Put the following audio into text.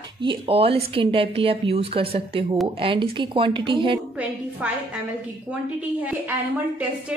ये all skin type के लिए आप यूज़ कर सकते हो एंड इसकी क्वांटिटी है 25 ml की क्वांटिटी है। ये एनिमल टेस्टेड।